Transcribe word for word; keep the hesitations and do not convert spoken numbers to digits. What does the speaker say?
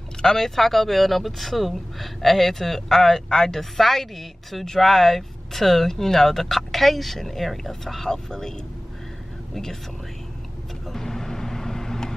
I'm at Taco Bell number two. I had to, I, I decided to drive to, you know, the Caucasian area. So hopefully we get some lanes.